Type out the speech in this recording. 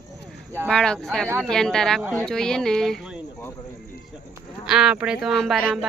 બાળક છે, આપણે ધ્યાન રાખવું જોઈએ ને. આ આપણે તો આંબા આંબા.